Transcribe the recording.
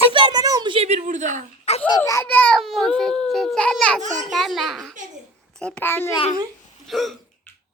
Süpermen olmuş Emir burada. Sepeme. Sepeme. Sepeme.